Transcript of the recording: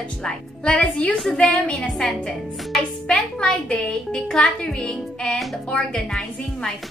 Like. Let us use them in a sentence. I spent my day decluttering and organizing my